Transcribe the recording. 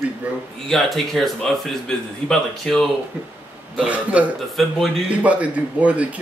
Bro. You gotta take care of some unfinished business. He about to kill the Fed boy dude. He about to do more than kill.